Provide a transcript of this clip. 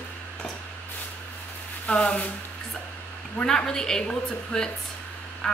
Because we're not really able to put